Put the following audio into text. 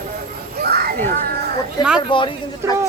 প্রত্যেকটার বডি কিন্তু।